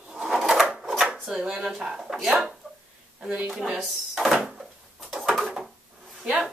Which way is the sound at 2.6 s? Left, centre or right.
Centre.